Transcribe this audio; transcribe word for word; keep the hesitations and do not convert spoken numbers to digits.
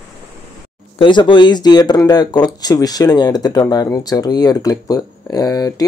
Guys, അപ്പോൾ ഈ തിയേറ്ററിന്റെ കുറച്ച് വിഷ്വൽ ഞാൻ എടുത്തിട്ടുണ്ടായിരുന്നു, ചെറിയൊരു ക്ലിപ്പ്.